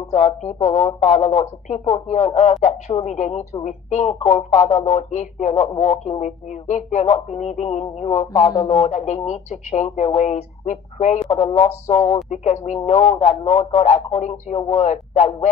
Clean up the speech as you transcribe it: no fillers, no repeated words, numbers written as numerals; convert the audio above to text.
To our people, oh Father Lord, to people here on earth, that truly they need to rethink, oh Father Lord, if they're not walking with you, if they're not believing in you, oh Father Lord, that they need to change their ways. We pray for the lost souls because we know that, Lord God, according to your word, that when